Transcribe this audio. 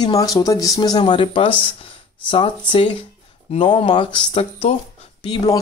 Marks होता है, जिसमें से हमारे पास 7 से 9 मार्क्स तक तो पी ब्लॉक।